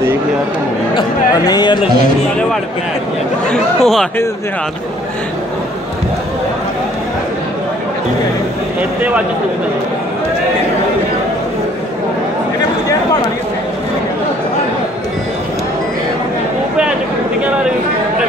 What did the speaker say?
देख यार। नहीं यार, लगी वाले वड़ पे। वो आए थे हाथ। इत्थे वज तू। तू भैन च कुड़ियां नाल।